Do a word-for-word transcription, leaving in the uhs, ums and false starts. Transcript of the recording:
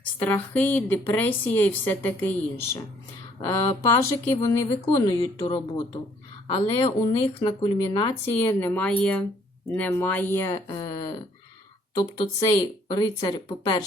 Страхи, депресія і все таке інше. Е, Пажики, вони виконують ту роботу, але у них на кульмінації немає, немає, е, тобто цей рицар, по-перше,